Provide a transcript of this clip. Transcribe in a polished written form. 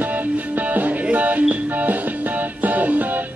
98, 1.